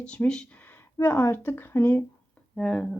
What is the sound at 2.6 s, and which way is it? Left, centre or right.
Speech, centre.